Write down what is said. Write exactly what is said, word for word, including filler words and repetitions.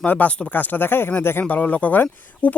বাস্তব কাজটা দেখাই। এখানে দেখেন, ভালো লক্ষ্য করেন। উপর।